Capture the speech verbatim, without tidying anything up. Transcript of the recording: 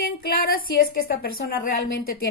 Bien clara si es que esta persona realmente tiene.